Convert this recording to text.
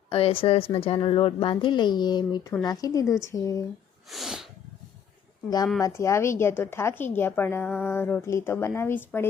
હવે સરસ મજાનો લોટ બાંધી લઈએ. મીઠું નાખી દીધું છે. ગામમાંથી આવી ગયા તો થાકી ગયા, પણ રોટલી તો બનાવવી જ પડે.